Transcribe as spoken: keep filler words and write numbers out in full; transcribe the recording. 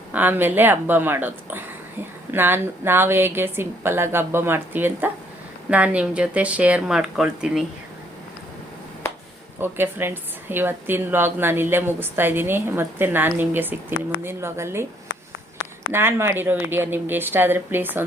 ಆಮೇಲೆ ಹಬ್ಬ ಮಾಡೋದು. ನಾನು ನಾವು ಹೇಗೆ ಸಿಂಪಲಾಗಿ ಹಬ್ಬ ಮಾಡ್ತೀವಿ ಅಂತ ನಾನು ನಿಮ್ಮ ಜೊತೆ ಶೇರ್ ಮಾಡ್ಕೊಳ್ತೀನಿ. ಓಕೆ ಫ್ರೆಂಡ್ಸ್, ಇವತ್ತಿನ ವ್ಲಾಗ್ ನಾನು ಇಲ್ಲೇ ಮುಗಿಸ್ತಾ ಇದ್ದೀನಿ. ಮತ್ತು ನಾನು ನಿಮಗೆ ಸಿಗ್ತೀನಿ ಮುಂದಿನ ವ್ಲಾಗಲ್ಲಿ. ನಾನು ಮಾಡಿರೋ ವಿಡಿಯೋ ನಿಮಗೆ ಇಷ್ಟ ಆದರೆ ಪ್ಲೀಸ್ ಒಂದು.